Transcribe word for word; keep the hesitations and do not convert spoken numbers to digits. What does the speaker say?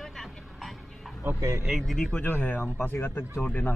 Okay, एक दीदी को जो है हम पासीघाट तक छोड़ देना।